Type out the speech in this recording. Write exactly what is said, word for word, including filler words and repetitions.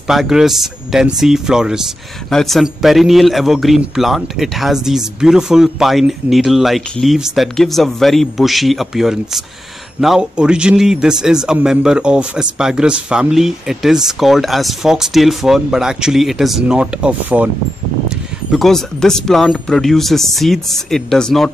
Asparagus densiflorus. Now it's a perennial evergreen plant. It has these beautiful pine needle-like leaves that gives a very bushy appearance. Now originally this is a member of Asparagus family. It is called as foxtail fern, but actually it is not a fern. Because this plant produces seeds, it does not